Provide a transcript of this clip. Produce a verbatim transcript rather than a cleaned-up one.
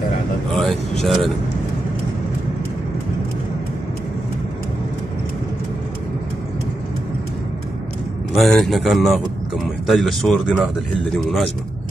هاي الشارع ده. والله نحن كان ناخد، كان محتاج للصور دي ناخد الحلة دي مناسبة.